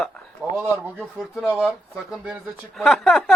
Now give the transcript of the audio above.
Babalar, bugün fırtına var. Sakın denize çıkmayın.